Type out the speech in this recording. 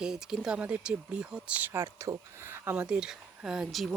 কিন্তু আমাদের যে বৃহৎ স্বার্থ, আমাদের জীবন।